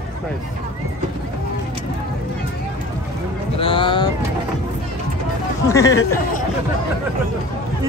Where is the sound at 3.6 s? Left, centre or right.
Centre.